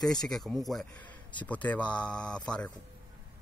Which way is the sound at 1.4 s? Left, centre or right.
Centre.